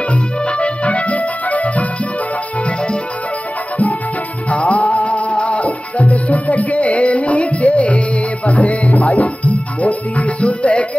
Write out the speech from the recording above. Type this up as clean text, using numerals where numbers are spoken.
सत सुत के नीचे बसे भाई, मोती सुत के।